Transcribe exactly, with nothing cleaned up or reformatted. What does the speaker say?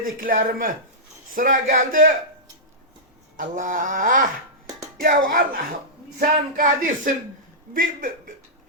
Dediklerimi sıra geldi. Allah! Ya Allah'ım sen kadirsin. Bir, bir-